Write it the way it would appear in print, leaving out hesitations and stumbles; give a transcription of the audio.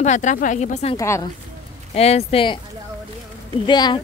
Para atrás, por aquí pasan carros. De